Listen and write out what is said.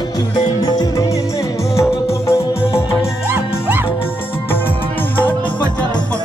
ᱪᱩᱲᱤ ᱪᱩᱲᱤ ᱢᱮ। हाट बाजार।